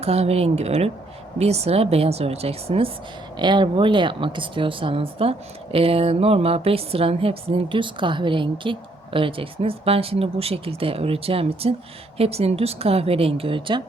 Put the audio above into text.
Kahverengi örüp bir sıra beyaz öreceksiniz. Eğer böyle yapmak istiyorsanız da normal 5 sıranın hepsini düz kahverengi öreceksiniz. Ben şimdi bu şekilde öreceğim için hepsini düz kahverengi öreceğim.